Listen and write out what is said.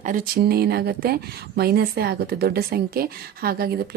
ಅದ್ರ ಚಿಹ್ನೆ ಏನಾಗುತ್ತೆ? ಮೈನಸ್ಸೇ ಆಗುತ್ತೆ, ದೊಡ್ಡ ಸಂಖ್ಯೆ. ಹಾಗಾಗಿ ಇದು.